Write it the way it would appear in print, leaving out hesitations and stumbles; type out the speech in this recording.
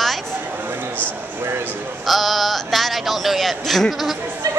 Where is it? That I don't know yet.